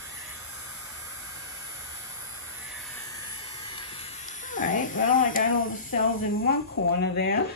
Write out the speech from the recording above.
All right, well, I got all the cells in one corner there.